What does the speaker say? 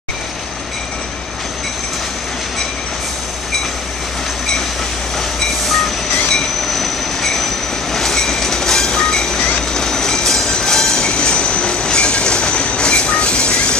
(no speech)